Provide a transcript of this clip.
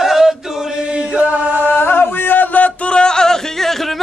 Ddunit. Wi yalla ṭraɛax yix